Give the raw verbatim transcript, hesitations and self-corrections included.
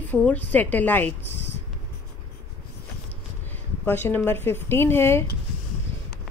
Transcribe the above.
Four satellites. Question number fifteen है।